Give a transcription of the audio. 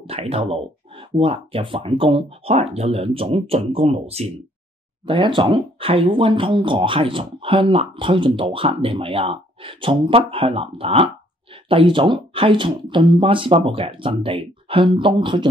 體透露，烏克蘭嘅反攻可能有兩種進攻路線。第一種係烏軍通過克爾松向南推進到克里米亞，從北向南打；第二種係從頓巴斯北部嘅陣地向東推進。